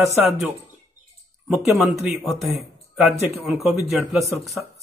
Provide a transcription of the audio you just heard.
साथ साथ जो मुख्यमंत्री होते हैं राज्य के, उनको भी Z+ सुरक्षा।